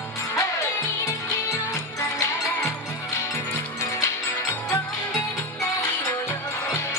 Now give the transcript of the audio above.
二人だけのパラダイス、飛んでみたいよ。